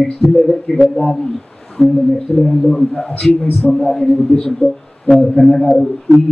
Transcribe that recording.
next లెవెల్కి వెళ్ళాలి and next లెవెల్లో ఇంకా అచీవ్మెంట్స్ పొందాలి అనే ఉద్దేశంతో కన్నా గారు ఈ